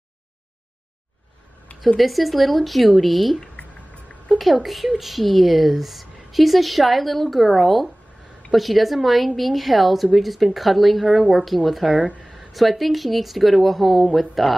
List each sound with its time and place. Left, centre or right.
2.0 s speech: centre
3.6 s a sound: left
4.4 s speech: centre